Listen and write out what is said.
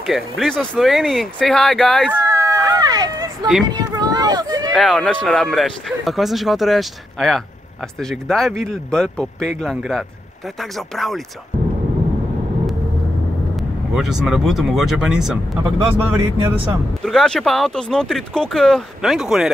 Bili so v Sloveniji, say hi guys! Hi! Slovenija rules! Evo, nič ne rabim reči. A kaj sem še hotel reči? A ja, a ste že kdaj videli bolj popeglan grad? To je tak za pravljico. Mogoče sem rabutel, mogoče pa nisem. Ampak dosti bolj verjetno je, da sem. Drugače pa avto znotraj tako, ne vem, kako naj.